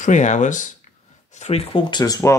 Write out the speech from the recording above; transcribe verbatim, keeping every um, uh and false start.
Three hours, three quarters. Well,